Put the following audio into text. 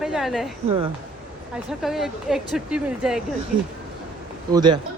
में जाना है. ऐसा कभी एक, एक छुट्टी मिल जाए घर की. उद्या.